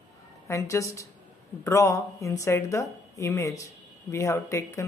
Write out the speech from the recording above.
and just draw inside the image we have taken.